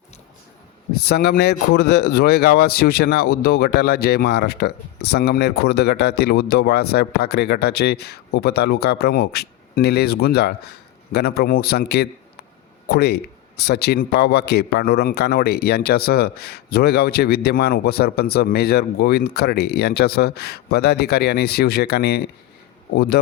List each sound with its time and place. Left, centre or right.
1.0 s a man's voice: left